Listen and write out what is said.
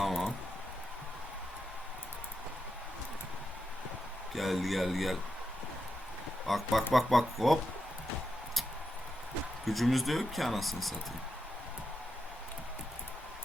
Tamam. Gel gel gel. Bak bak bak bak, hop. Gücümüz de yok ki anasını satayım.